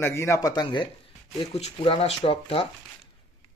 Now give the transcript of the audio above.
नगीना पतंग है, ये कुछ पुराना स्टॉक था।